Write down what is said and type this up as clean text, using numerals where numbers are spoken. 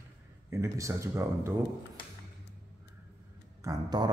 Ini bisa juga untuk kantor.